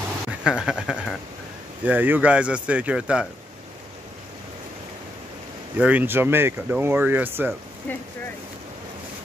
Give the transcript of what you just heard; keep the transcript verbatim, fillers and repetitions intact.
Yeah, you guys just take your time. You're in Jamaica, don't worry yourself. That's right.